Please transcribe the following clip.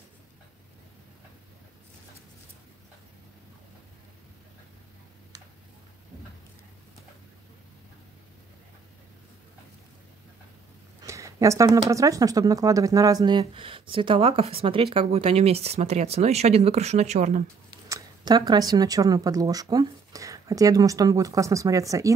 Я оставлю на прозрачном, чтобы накладывать на разные цвета лаков и смотреть, как будут они вместе смотреться. Но еще один выкрашу на черном. Так, красим на черную подложку. Хотя я думаю, что он будет классно смотреться и